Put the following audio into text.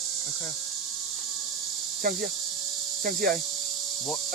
快，相机，相机来。我。